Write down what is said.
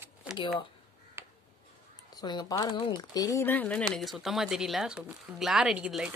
ஓகேவா? ஸோ நீங்கள் பாருங்கள், உங்களுக்கு தெரியுதா என்னன்னு எனக்கு சுத்தமாக தெரியல. ஸோ கிளார் அடிக்குது லைட்டாக.